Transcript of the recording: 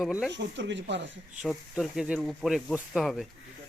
বললেন? 70 কেজি পার আছে। 70 কেজির উপরে গোস্ত হবে।